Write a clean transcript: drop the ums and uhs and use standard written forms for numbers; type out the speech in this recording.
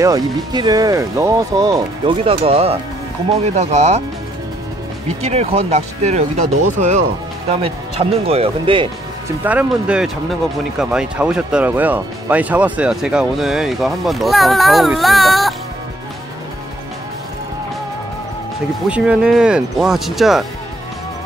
이 미끼를 넣어서 여기다가 구멍에다가 미끼를 건 낚싯대를 여기다 넣어서요. 그 다음에 잡는 거예요. 근데 지금 다른 분들 잡는 거 보니까 많이 잡으셨더라고요. 많이 잡았어요. 제가 오늘 이거 한번 넣어서 잡아보겠습니다. 여기 보시면은 와, 진짜.